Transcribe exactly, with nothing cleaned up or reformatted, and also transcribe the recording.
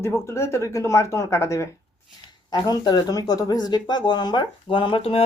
উদ্দীপক তুলে দেয়, তাহলে কিন্তু মার্ক তোমার কাটা দেবে। এখন তাহলে তুমি কত পেজ লিখবা? গ নাম্বার, গ নাম্বার তুমি।